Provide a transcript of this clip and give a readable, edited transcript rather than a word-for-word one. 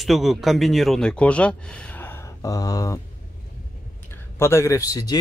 Үстөгү комбинированный кожа, подогрев сидений.